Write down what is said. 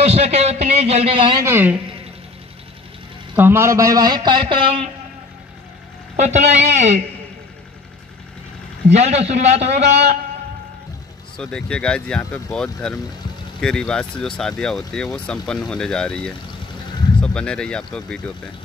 हो सके उतनी जल्दी लाएंगे तो हमारा वैवाहिक कार्यक्रम उतना ही जल्द शुरुआत होगा। सो देखिए गाइज, यहाँ पे बौद्ध धर्म के रिवाज से जो शादियाँ होती है वो संपन्न होने जा रही है। सब बने रहिए आप लोग वीडियो पे।